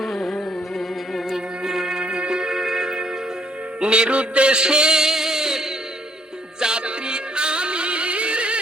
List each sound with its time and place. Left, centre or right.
0.0 s carnatic music: centre
1.3 s music: centre
3.8 s a sound: centre
6.6 s music: centre